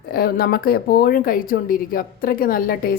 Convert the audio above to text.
നമുക്ക് എപ്പോഴും കഴിച്ചുകൊണ്ടിരിക്കും, അത്രയ്ക്ക് നല്ല ടേസ്റ്റ്.